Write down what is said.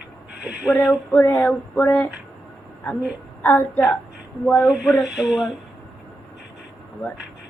উপরে উপরে উপরে আমি একটা ওয়াল, উপরে একটা ওয়াল আবার।